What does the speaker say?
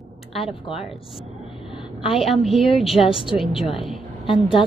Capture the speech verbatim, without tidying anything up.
And of course, I am here just to enjoy. And that's